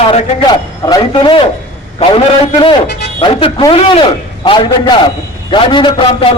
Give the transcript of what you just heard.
ఆ రకంగా రైతులు, కౌలు రైతులు, రైతు కూలీలు ఆ విధంగా గ్రామీణ ప్రాంతాల్లో.